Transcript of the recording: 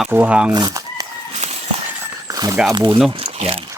Nakuhang nag-aabuno. Yan.